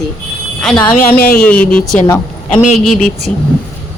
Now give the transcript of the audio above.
না, আমি আমি এগিয়ে দিচ্ছি, না, আমি এগিয়ে দিচ্ছি।